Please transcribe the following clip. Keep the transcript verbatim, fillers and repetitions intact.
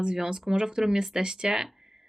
Związku, może w którym jesteście.